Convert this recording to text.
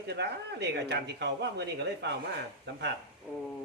คือว่าเลขอาจารย์ที่เขาว่ามื้อนี้ก็เลยฟ้าวมาสัมภาษณ์ โอ้